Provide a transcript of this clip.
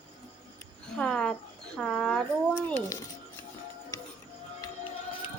ขาดขาด้วย